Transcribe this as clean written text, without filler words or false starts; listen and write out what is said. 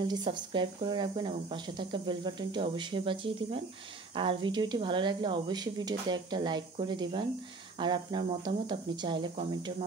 Subscribe করে রাখবেন এবং পাশে থাকা বেল বাটনটি অবশ্যই বাজিয়ে দিবেন। আর ভিডিওটি ভালো লাগলে অবশ্যই ভিডিওতে একটা লাইক করে দিবেন। আর আপনার মতামত আপনি চাইলে কমেন্টের।